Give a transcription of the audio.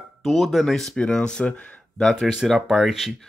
Toda na esperança da terceira parte.